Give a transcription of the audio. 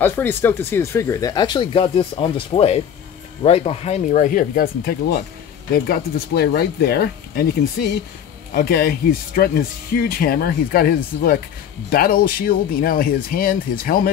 I was pretty stoked to see this figure. They actually got this on display right behind me right here. If you guys can take a look. They've got the display right there, and you can see, okay, he's strutting his huge hammer. He's got his, like, battle shield, you know, his hand, his helmet.